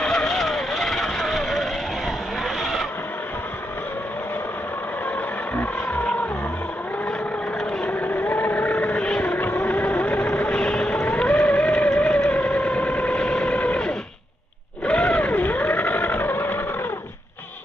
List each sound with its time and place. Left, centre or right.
0.0 s vehicle: centre
7.8 s vehicle: left; by 11.1 s centre
11.1 s a sound: left
11.9 s vehicle: centre
12.3 s vehicle: left
14.9 s vehicle: left